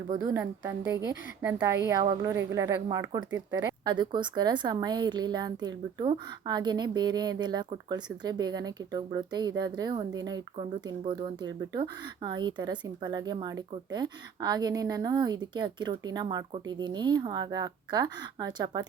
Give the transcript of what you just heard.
ಹೇಳ್ಬೋದು. ನನ್ನ ತಂದೆಗೆ ನನ್ನ ತಾಯಿ ಯಾವಾಗಲೂ ರೆಗ್ಯುಲರಾಗಿ ಮಾಡಿಕೊಡ್ತಿರ್ತಾರೆ. ಅದಕ್ಕೋಸ್ಕರ ಸಮಯ ಇರಲಿಲ್ಲ ಅಂತ ಹೇಳ್ಬಿಟ್ಟು ಹಾಗೆಯೇ ಬೇರೆ ಇದೆಲ್ಲ ಕೊಟ್ಟು ಕಳಿಸಿದ್ರೆ ಬೇಗನೆ ಕೆಟ್ಟೋಗ್ಬಿಡುತ್ತೆ. ಇದಾದರೆ ಒಂದಿನ ಇಟ್ಕೊಂಡು ತಿನ್ಬೋದು ಅಂತ ಹೇಳ್ಬಿಟ್ಟು ಈ ಥರ ಸಿಂಪಲಾಗೆ ಮಾಡಿಕೊಟ್ಟೆ. ಹಾಗೆಯೇ ನಾನು ಇದಕ್ಕೆ ಅಕ್ಕಿ ರೊಟ್ಟಿನ ಮಾಡಿಕೊಟ್ಟಿದ್ದೀನಿ. ಆಗ ಅಕ್ಕ ಚಪಾತಿ.